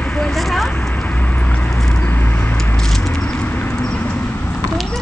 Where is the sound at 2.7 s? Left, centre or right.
Centre.